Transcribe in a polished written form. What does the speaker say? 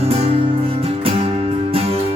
(no speech)